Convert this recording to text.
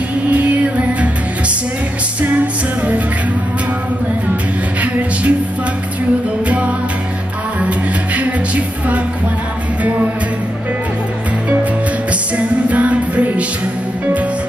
Feeling sixth sense of it calling. Heard you fuck through the wall. I heard you fuck when I'm bored. I send vibrations.